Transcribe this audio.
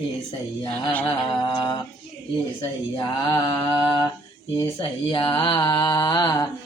ఏసయ్యా, ఏసయ్యా, ఏసయ్యా.